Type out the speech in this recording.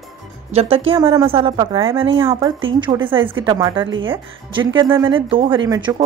जब तक कि हमारा मसाला पक रहा है, मैंने यहाँ पर 3 छोटे साइज़ के टमाटर लिए हैं, जिनके अंदर मैंने 2 हरी मिर्चों को